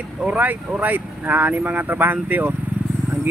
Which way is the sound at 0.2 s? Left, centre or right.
Right.